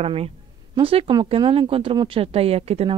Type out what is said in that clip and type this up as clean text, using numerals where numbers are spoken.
Para mí. No sé, como que no le encuentro mucho detalle. Aquí tenemos.